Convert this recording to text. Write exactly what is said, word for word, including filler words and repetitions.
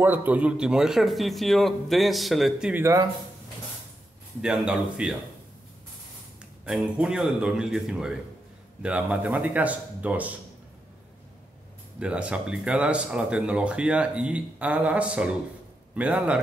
Cuarto y último ejercicio de selectividad de Andalucía, en junio del dos mil diecinueve, de las matemáticas dos, de las aplicadas a la tecnología y a la salud. Me dan la